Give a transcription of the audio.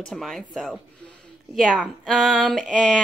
To mine. So yeah. And